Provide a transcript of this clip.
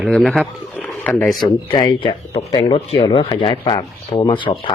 อย่าลืมนะครับ ท่านใดสนใจจะตกแต่งรถเกี่ยวหรือว่าขยายปากโทรมาสอบถาม